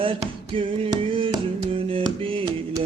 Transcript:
Gül yüzlü nebiler.